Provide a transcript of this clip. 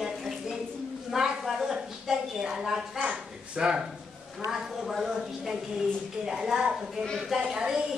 Más valor xtän ke ri ala' chqa. Exacto. Más k'o valor xtän ke ri ala', porque ri xtän k'a ri'